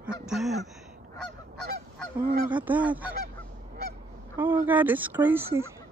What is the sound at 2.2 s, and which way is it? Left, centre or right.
Goose, right.